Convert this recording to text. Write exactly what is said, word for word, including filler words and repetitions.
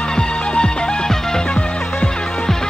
(no speech)